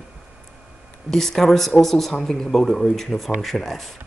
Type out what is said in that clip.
This covers also something about the original function f.